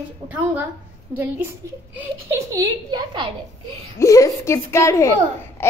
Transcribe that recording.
उठाऊंगा जल्दी से। ये क्या कार्ड है? ये स्किप कार्ड है।